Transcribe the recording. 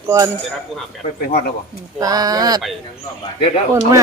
ก่อน ไปฮอดแล้วบ่ ปาด เดี๋ยว คนมา